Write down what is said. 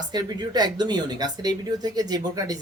আজকের ভিডিওটা একদমই ইউনিক। আজকের এই ভিডিও থেকে যে বোরকা।